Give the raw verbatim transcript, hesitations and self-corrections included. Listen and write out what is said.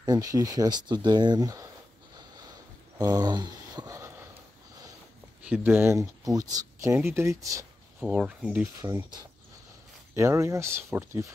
And he has to then um, he then puts candidates for different areas, for different.